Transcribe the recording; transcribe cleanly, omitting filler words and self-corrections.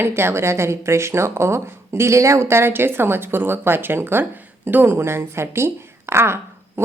आणि त्यावर आधारित प्रश्न. अ, दिलेल्या उताराचे समजपूर्वक वाचन कर, 2 गुणांसाठी. आ.